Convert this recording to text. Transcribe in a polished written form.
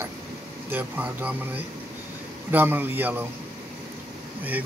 They're predominantly yellow. Here.